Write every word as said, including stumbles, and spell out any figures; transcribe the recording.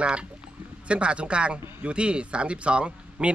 นาด เส้นผ่าศูนย์กลางอยู่ที่ สามสิบสอง มิล